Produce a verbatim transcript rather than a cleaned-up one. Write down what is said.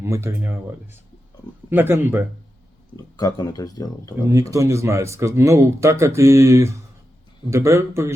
Мы тренировались. На ка эн бэ. Как он это сделал тогда? Никто не знает. Сказ- Ну, так как и Д Б Р.